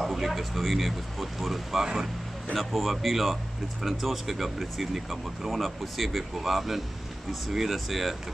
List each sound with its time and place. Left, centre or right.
0.0 s speech: centre